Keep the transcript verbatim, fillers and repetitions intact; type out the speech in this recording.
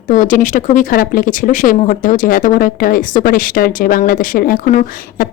তো জিনিসটা খুবই খারাপ লেগেছিল সেই মুহূর্তেও যে এত বড় একটা সুপারস্টার যে বাংলাদেশের এখনও।